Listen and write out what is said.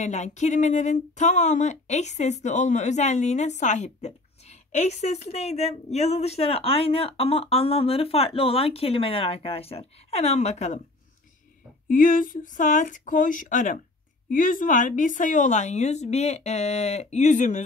Verilen kelimelerin tamamı eş sesli olma özelliğine sahiptir. Eş sesli neydi? Yazılışları aynı ama anlamları farklı olan kelimeler arkadaşlar. Hemen bakalım. Yüz, saat, koş, arım. Yüz var. Bir sayı olan yüz, bir yüzümüz.